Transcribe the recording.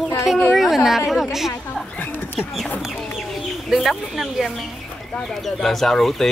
Kangaroo in that pouch. Đừng đóng lúc 5 giờ mẹ. Lần sau rủ.